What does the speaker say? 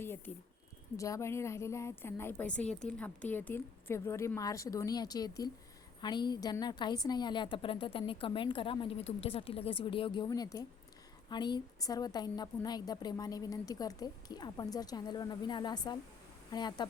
येतील. ज्या बहिणी राहिलेल्या आहेत त्यांनाही पैसे येतील, हप्ते येतील. फेब्रुवारी, मार्च दोन्ही याचे येतील. आणि ज्यांना काहीच नाही आले आतापर्यंत त्यांनी कमेंट करा, म्हणजे मी तुमच्यासाठी लगेच व्हिडिओ घेऊन येते. आणि सर्व ताईंना पुन्हा एकदा प्रेमाने विनंती करते की आपण जर चॅनलवर नवीन आला असाल आणि आता.